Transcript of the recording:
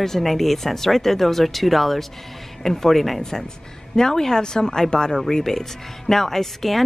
$98. Right there, those are $2.49. Now we have some Ibotta rebates. Now I scan.